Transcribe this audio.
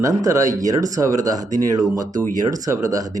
ನಂತರ 2017 ಮತ್ತು 2018.